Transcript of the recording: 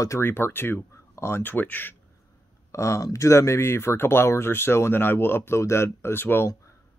3 Part 2 on Twitch. Do that maybe for a couple hours or so, and then I will upload that as well.